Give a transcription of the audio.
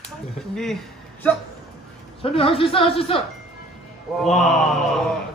준비. 시작. 천리 할 수 있어, 할 수 있어. 와.